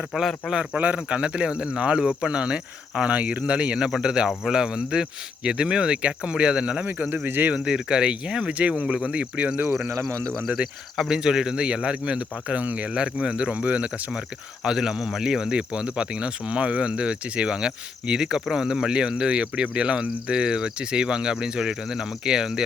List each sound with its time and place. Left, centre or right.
0.1 s speech: centre
0.5 s speech: right
6.8 s speech: right
7.5 s speech: centre
9.9 s speech: right
10.3 s speech: centre; by 14.2 s right
14.6 s speech: centre